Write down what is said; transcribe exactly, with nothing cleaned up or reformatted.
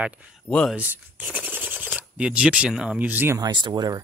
Was the Egyptian uh, museum heist or whatever.